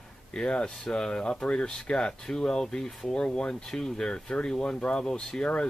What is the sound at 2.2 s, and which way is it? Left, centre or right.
Speech, left.